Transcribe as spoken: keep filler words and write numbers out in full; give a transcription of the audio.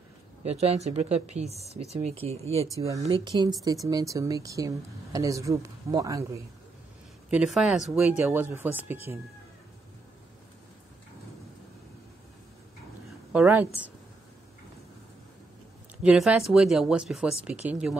You're trying to break up peace with Wike, yet you are making statements to make him and his group more angry. Unifiers weigh their words before speaking. All right. Unifiers weigh their words before speaking. You must.